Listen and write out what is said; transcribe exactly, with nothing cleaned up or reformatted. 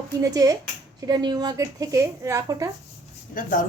কিনেছে সেটা new market থেকে, রাখোটা। এটা দারুণ।